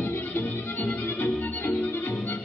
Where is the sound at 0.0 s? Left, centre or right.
Left.